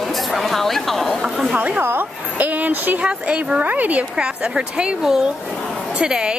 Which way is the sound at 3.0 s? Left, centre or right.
Right.